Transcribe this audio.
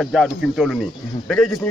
Jaadu fi mu toll nii. Da ngay gis ñu.